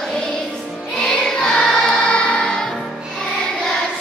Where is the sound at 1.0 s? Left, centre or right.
Centre.